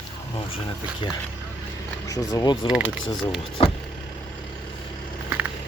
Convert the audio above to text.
Воно вже не таке. Що завод зробить, це завод.